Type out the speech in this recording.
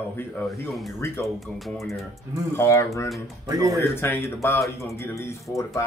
Oh, he gonna get Rico gonna go in there hard running. But yeah. Every time you get the ball, you gonna get at least 4 to 5.